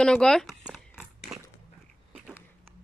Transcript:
Gonna go.